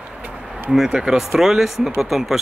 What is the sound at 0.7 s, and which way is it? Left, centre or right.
Speech, centre.